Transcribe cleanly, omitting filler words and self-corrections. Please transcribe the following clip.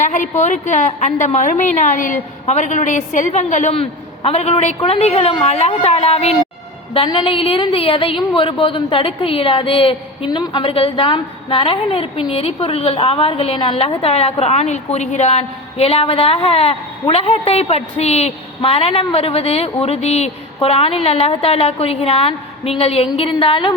நிராகரிப்போருக்கு அந்த மறுமை நாளில் அவர்களுடைய செல்வங்களும் அவர்களுடைய குழந்தைகளும் அல்லாஹ் தாலாவின் தண்டனையிலிருந்து எதையும் ஒருபோதும் தடுக்க இயலாது. இன்னும் அவர்கள்தாம் நரக நெருப்பின் எரிபொருள்கள் ஆவார்கள் என அல்லாஹ் தாலா குர்ஆனில் கூறுகிறான். ஏழாவதாக உலகத்தை பற்றி மரணம் வருவது உறுதி. குர்ஆனில் அல்லாஹ் தாலா கூறுகிறான், நீங்கள் எங்கிருந்தாலும்.